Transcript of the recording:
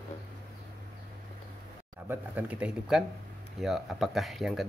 Sahabat, akan kita hidupkan. Ya, apakah yang kedua?